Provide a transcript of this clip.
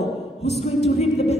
Who's going to reap the